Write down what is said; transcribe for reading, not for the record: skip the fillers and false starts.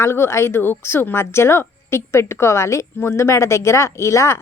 4-5 hooks మధ్యలో tick పెట్టుకోవాలి. ముందు మెడ దగ్గర ఇలా.